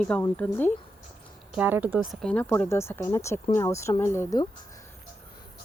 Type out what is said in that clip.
ఉంటుంది. క్యారెట్ దోశకైనా పొడి దోశకైనా చట్నీ అవసరమే లేదు.